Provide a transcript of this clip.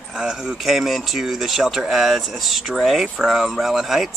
who came into the shelter as a stray from Rowland Heights.